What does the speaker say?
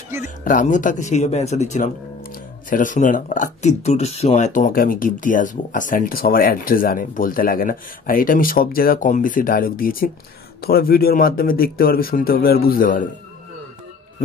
আর আমিও তাকে সেইভাবে অ্যান্সার দিচ্ছিলাম, সেটা শুনে না, রাত্রি 2টোর সময় তোমাকে আমি গিফট দিয়ে আসবো। আর স্যান্টা সবার অ্যাড্রেস জানে, বলতে লাগে না। আর এটা আমি সব জায়গায় কম বেশি ডায়লগ দিয়েছি, তোমরা ভিডিওর মাধ্যমে দেখতে পারবে, শুনতে পারবে আর বুঝতে পারবে।